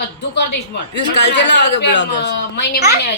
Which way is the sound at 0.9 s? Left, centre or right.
Left.